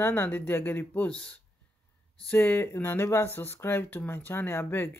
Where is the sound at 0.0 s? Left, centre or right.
Left.